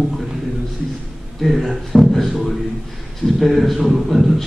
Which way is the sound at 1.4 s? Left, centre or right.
Centre.